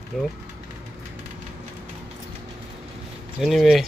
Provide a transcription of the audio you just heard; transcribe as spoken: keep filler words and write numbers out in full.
No? Anyway.